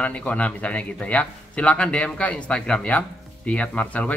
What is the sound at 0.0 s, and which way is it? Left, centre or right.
A man's voice, left.